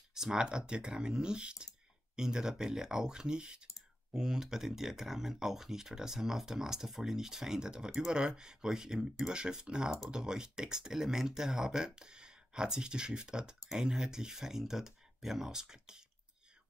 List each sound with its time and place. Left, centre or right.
0.1 s speech: centre